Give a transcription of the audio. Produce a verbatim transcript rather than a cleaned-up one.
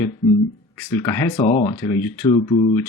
좋겠을까 해서 제가 유튜브.